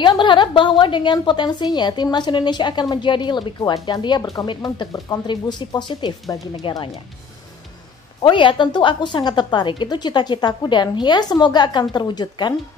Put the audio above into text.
Dion berharap bahwa dengan potensinya, timnas Indonesia akan menjadi lebih kuat dan dia berkomitmen untuk berkontribusi positif bagi negaranya. Oh ya, tentu aku sangat tertarik. Itu cita-citaku dan ya semoga akan terwujudkan.